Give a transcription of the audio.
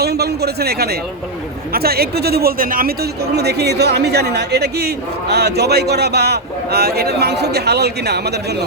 লালন পালন করেছেন এখানে? আচ্ছা, একটু যদি বলতেন, আমি তো কখনো দেখিনি, তো আমি জানি না এটা কি জবাই করা বা এটার মাংস কি হালাল কিনা আমাদের জন্য।